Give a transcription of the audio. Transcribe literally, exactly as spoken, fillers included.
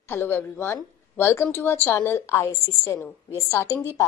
Hello everyone, welcome to our channel I S C Steno. We are starting the